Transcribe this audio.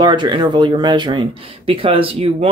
Larger interval you're measuring, because you